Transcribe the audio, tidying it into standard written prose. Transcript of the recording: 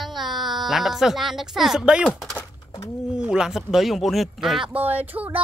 ឡានដឹកសិស្ស ឡានដឹកសិស្ស សិតដីអូឡានសិតដីបងប្អូននេះ អាបលឈូដ។